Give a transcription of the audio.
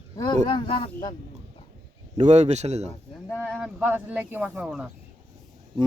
ডুবাই বেশালে যাও। এখন বাতাস কেউ মাছ মারবো না।